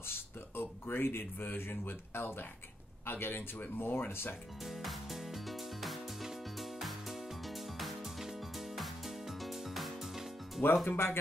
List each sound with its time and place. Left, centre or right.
0.0 s speech: left
4.6 s music: centre
10.9 s speech: left